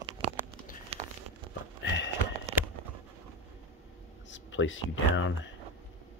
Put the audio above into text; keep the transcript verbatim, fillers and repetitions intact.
But let's place you down.